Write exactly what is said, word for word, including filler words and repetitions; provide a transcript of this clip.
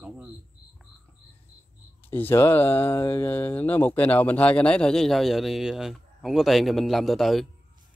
Thì sửa nó một cây nào mình thay cây nấy thôi chứ sao giờ thì không có tiền thì mình làm từ từ.